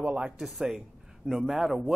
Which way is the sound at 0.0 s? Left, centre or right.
Centre.